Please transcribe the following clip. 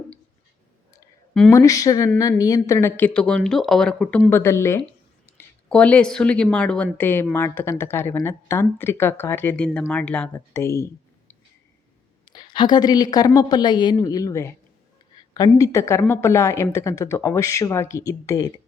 ಮನುಷ್ಯರನ್ನು ನಿಯಂತ್ರಣಕ್ಕೆ ತಗೊಂಡು ಅವರ ಕುಟುಂಬದಲ್ಲೇ ಕೊಲೆ ಸುಲಿಗೆ ಮಾಡುವಂತೆ ಮಾಡ್ತಕ್ಕಂಥ ಕಾರ್ಯವನ್ನು ತಾಂತ್ರಿಕ ಕಾರ್ಯದಿಂದ ಮಾಡಲಾಗತ್ತೆ. ಹಾಗಾದರೆ ಇಲ್ಲಿ ಕರ್ಮಫಲ ಏನು ಇಲ್ವೇ? ಖಂಡಿತ ಕರ್ಮಫಲ ಎಂಬತಕ್ಕಂಥದ್ದು ಅವಶ್ಯವಾಗಿ ಇದ್ದೇ ಇದೆ.